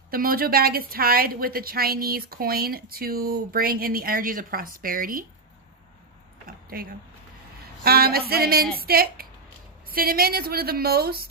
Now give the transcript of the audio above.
The Mojo bag is tied with a Chinese coin to bring in the energies of prosperity. Oh, there you go. A cinnamon stick. Cinnamon is one of the most